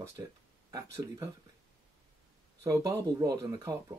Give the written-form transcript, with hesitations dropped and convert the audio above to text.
tip absolutely perfectly. So a barbel rod and a carp rod.